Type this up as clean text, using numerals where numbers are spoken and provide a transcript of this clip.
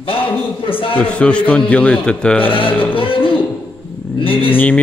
То все, что он делает, это не имеет.